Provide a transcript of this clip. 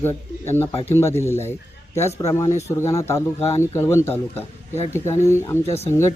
गट यांना पाठिंबा दिलेला आहे. त्याचप्रमाणे सुरगाणा तालुका आणि कळवण तालुका या ठिकाणी आमच्या संघटने.